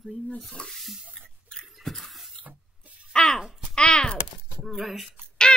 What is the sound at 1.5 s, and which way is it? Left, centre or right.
Drip, centre.